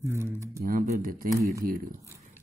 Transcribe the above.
यहाँ पे देते हैं हीट।